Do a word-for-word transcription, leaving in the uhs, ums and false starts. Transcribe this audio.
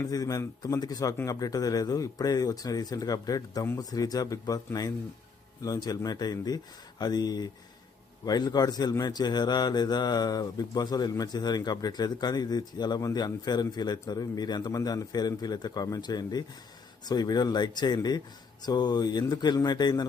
ఇది ఎంతమందికి shocking update తెలియదు. ఇప్పుడే వచ్చిన రీసెంట్గా అప్డేట్, దమ్ము శ్రీజ big boss nine లోంచి ఎలిమినేట్ అయింది. అది wild cards eliminate చేశారా లేదా బిగ్ బాస్ వాళ్ళు ఎలిమినేట్ చేశారా, ఇంకా అప్డేట్ లేదు. కానీ ఇది చాలా మంది అన్ఫేర్ అని ఫీల్ అవుతున్నారు. మీరు ఎంతమంది అన్ఫేర్ అని ఫీల్ అయితే కామెంట్ చేయండి. సో ఈ వీడియోని లైక్ చేయండి. సో ఎందుకు ఎలిమినేట్ అయిందని.